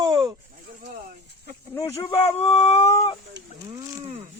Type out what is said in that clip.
নুসু বাবু।